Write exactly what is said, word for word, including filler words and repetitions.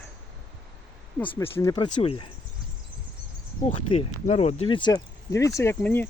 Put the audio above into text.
Ну, в смислі, не працює. Ух ти, народ, дивіться, дивіться, як мені.